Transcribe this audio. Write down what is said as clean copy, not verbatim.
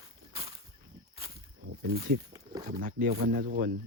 โอ้เป็นศิษย์สำนักเดียวกันนะทุกคน